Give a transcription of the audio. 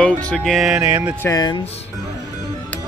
Boats again and the 10s.